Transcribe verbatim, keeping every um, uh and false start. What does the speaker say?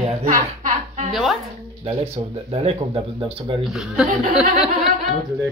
They are there. The what? The lakes of the, the lake of the, the Busoga region is there. Not lake.